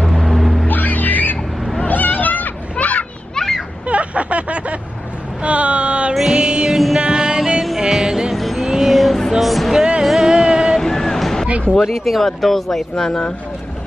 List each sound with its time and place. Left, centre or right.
0.1 s vehicle: centre
0.7 s music: left
1.9 s children playing: left
3.3 s children playing: centre
3.8 s a sound: right
5.4 s vehicle: right
6.3 s music: centre
7.0 s music: centre
8.4 s a sound: centre
9.3 s music: centre
10.8 s a sound: centre
11.8 s speech: centre